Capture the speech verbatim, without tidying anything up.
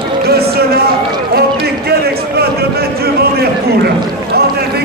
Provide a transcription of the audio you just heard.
De cela, oh mais quel exploit de Mathieu Van Der Poel. En.